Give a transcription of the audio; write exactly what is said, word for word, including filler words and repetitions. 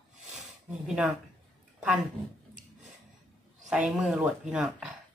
นี่พี่น้อง พัน ใส่มือหลวดพี่น้อง